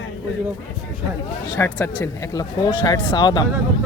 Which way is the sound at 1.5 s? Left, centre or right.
Centre.